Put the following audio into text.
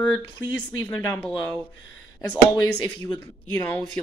Please leave them down below. As always, if you would, you know, if you